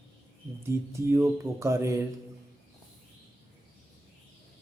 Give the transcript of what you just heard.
দ্বিতীয় প্রকারের।